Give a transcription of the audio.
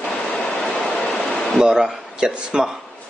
បរោះចិត្តស្មោះ។